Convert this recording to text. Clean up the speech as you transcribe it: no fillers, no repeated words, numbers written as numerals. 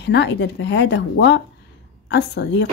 إذا فهذا هو الصديق.